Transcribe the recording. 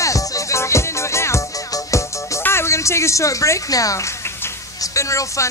So you better get into it now. All right, we're going to take a short break now. It's been real fun.